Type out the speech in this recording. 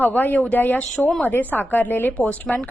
हवा येऊ द्या या शोमध्ये साकारलेले पोस्टमॅन.